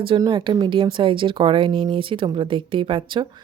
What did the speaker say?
জন্য একটা মিডিয়াম সাইজের কড়াই নিয়ে নিয়েছি, তোমরা দেখতেই পাচ্ছ।